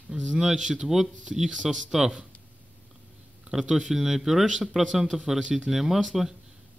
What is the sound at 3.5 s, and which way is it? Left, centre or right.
Speech, centre.